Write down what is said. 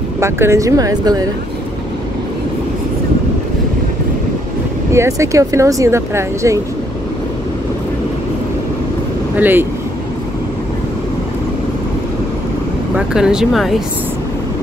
Bacana demais, galera. E essa aqui é o finalzinho da praia, gente. Olha aí. Bacana demais.